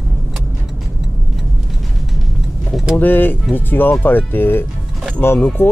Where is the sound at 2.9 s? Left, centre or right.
Left.